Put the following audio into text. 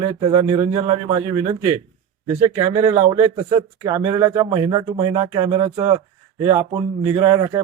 त्याचा निरंजनला मी माझी विनंती आहे, जसे कॅमेरे लावले तसंच कॅमेऱ्याच्या महिना टू महिना कॅमेऱ्याचं हे आपण निगराणी राखाय.